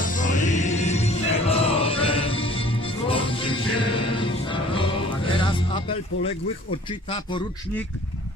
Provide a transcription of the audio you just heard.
A teraz apel poległych odczyta porucznik.